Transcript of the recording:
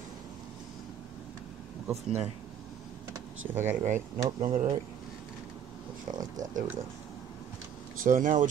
We'll go from there. See if I got it right. Nope, don't got it right. It felt like that. There we go. So now what